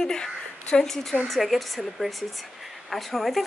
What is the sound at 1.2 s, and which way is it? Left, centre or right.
Speech, centre.